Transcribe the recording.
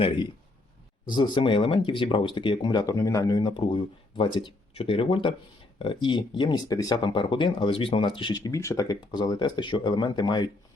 Енергії. З семи елементів зібрав ось такий акумулятор номінальною напругою 24 вольта і ємність 50 Ах, але, звісно, вона трішечки більше, так як показали тести, що елементи мають